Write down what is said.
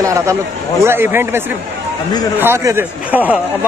आ रहा था, हम लोग पूरा इवेंट में सिर्फ हाँक रहे थे। अब।